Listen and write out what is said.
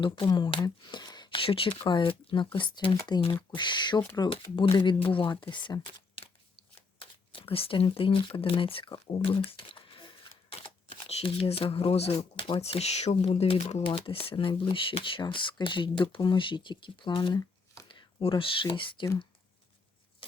Допомоги. Що чекає на Костянтинівку? Що буде відбуватися? Костянтинівка, Донецька область. Чи є загрози окупації? Що буде відбуватися найближчий час? Скажіть, допоможіть, які плани у рашистів?